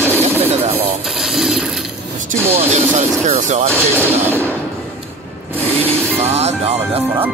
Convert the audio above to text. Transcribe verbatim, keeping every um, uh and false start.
Haven't been there that long. There's two more on the other side of this carousel. I've chased enough. eighty-five dollars. That's what I'm